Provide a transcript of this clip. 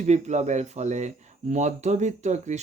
বিপ্লবের ফলে মধ্যবিত্ত।